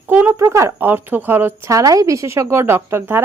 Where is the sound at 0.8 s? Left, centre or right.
Right.